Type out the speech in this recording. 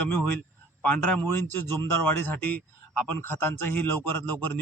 कमी होईल. पांढऱ्या मुळींचे जोमदार वाढीसाठी आपण खतांचंही लवकरात लवकर.